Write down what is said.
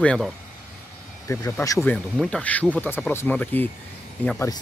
Chovendo, ó. O tempo já tá chovendo. Muita chuva tá se aproximando aqui em Aparecida.